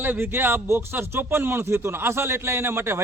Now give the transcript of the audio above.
વીઘે આ બોક્સર 54 મણ થયું હતું. આ સાલ એટલે એના માટે.